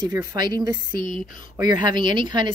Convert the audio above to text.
If you're fighting the sea or you're having any kind of